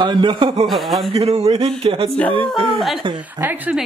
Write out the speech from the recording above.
I know, I'm gonna win, Cassidy. No, and I actually